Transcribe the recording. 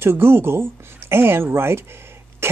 To Google and write.